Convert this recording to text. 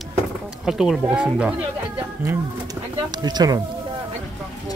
핫도그를 먹었습니다. 2,000원.